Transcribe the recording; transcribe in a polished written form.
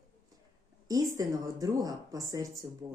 Істинного друга по серцю Богу.